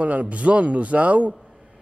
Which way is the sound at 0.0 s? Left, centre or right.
Right.